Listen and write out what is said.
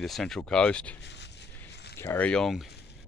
The Central Coast, Kariong.